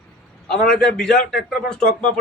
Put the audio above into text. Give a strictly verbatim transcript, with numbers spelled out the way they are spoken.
અમારા ત્યાં બીજા ટ્રેક્ટર પણ સ્ટોકમાં.